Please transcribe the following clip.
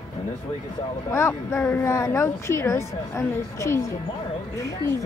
And this week it's all about Well, there are no cheetahs and there's cheesy.